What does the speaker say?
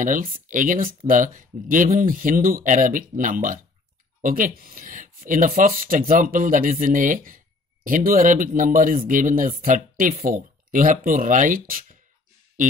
Numerals against the given Hindu Arabic number. Okay, in the first example, that is in A, Hindu Arabic number is given as 34. You have to write.